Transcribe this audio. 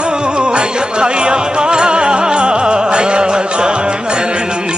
Ayyappa శరణం.